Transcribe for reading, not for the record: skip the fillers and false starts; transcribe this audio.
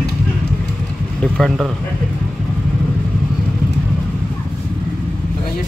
Defender.